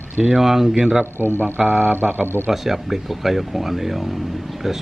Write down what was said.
Yun yung ang ginrap ko, baka bukas i-update ko kayo kung ano yung.